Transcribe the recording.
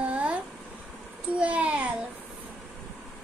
12.